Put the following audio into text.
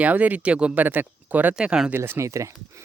ಯಾವುದೇ ರೀತಿಯ ಗೊಬ್ಬರದ ಕೊರತೆ ಕಾಣುವುದಿಲ್ಲ ಸ್ನೇಹಿತರೆ.